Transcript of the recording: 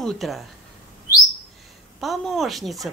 Утро. Помощница.